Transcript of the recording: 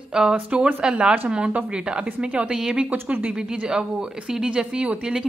Stores a large amount of data. अब इसमें क्या होता है, ये भी कुछ कुछ डीवीडी वो सीडी जैसी ही होती है, लेकिन।